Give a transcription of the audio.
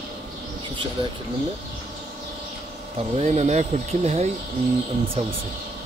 شوف شو اكل منه، اضطرينا ناكل كل هاي مسوسه.